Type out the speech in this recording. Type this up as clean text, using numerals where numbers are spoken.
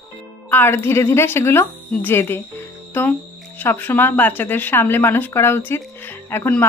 আর ধীরে ধীরে সেগুলো জেদে। তো সবসময় বাচ্চাদের সামলে মানুষ করা উচিত। এখন মা।